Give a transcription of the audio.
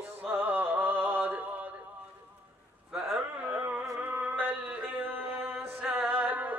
بالمرصاد. فأما الإنسان.